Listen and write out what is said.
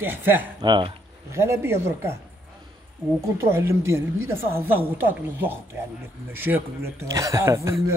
فيها. الغالبية دركا. وكنت تروح للمدينة، المدينة فيها ضغوطات ولا الضغط يعني، ولا المشاكل ولا تعرف.